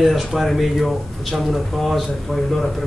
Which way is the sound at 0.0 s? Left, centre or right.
Centre.